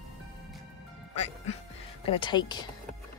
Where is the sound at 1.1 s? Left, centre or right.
Centre.